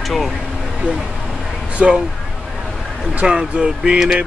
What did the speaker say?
Sure. Yeah. So, in terms of being able